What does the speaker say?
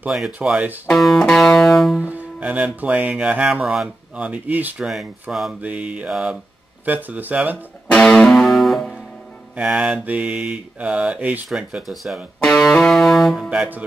Playing it twice, and then playing a hammer on the E string from the 5th to the 7th, and the A string 5th to 7th, and back to the